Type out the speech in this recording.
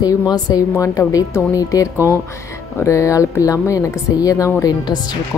செய்யுமா செய்யுமான்ட்டு அப்படியே தோணிகிட்டே இருக்கும். ஒரு அலுப்பு இல்லாமல் எனக்கு செய்ய தான் ஒரு இன்ட்ரெஸ்ட் இருக்கும்.